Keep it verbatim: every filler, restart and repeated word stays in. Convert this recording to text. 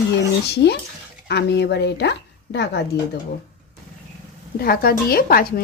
দিয়ে মিশিয়ে আমি এবার এটা ঢাকা দিয়ে দেবো। ঢাকা দিয়ে পাঁচ মিনিট।